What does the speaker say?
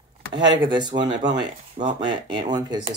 I had to get this one. I bought my aunt one because this